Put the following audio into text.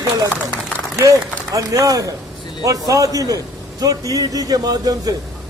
गलत है, ये अन्याय है। और साथ ही में जो टीईटी के माध्यम से।